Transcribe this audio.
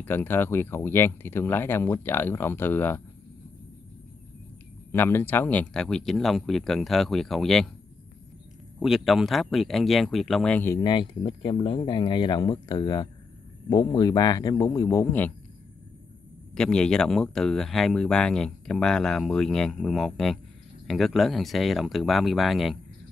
Cần Thơ, khu vực Hậu Giang thì thương lái đang mua chợ dao động từ 5 đến 6 ngàn tại khu vực Vĩnh Long, khu vực Cần Thơ, khu vực Hậu Giang. Khu vực Đồng Tháp, khu vực An Giang, khu vực Long An hiện nay thì mít kem lớn đang dao động mức từ 43 đến 44 ngàn. Kem nhì dao động mức từ 23 ngàn, kem 3 là 10 ngàn, 11 ngàn. Hàng rất lớn, hàng C dao động từ 33 ngàn.